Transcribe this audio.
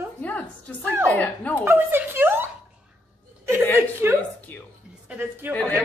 Yes, just like that. No. Oh, is it cute? Is it cute? Cute. It is cute. Okay.